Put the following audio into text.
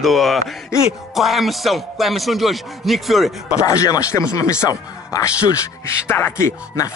E qual é a missão? Qual é a missão de hoje? Nick Fury, Papai Roger, nós temos uma missão. A SHIELD está aqui na